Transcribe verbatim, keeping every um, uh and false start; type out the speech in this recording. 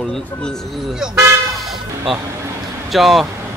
啊，叫。